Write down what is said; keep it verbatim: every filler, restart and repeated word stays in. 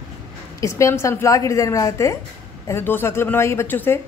इसमें हम सनफ्लावर की डिज़ाइन बनाते हैं। ऐसे दो सर्कल बनवाइए बच्चों से।